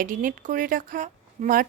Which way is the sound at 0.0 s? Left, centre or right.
Right.